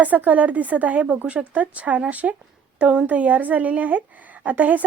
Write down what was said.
असा कलर दिसत आहे, बघू शकता, छान असे तळून तयार झालेले आहेत. आता हे.